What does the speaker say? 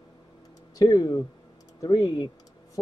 2, 3,